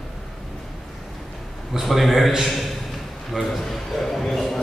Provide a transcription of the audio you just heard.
Gospodin Erić.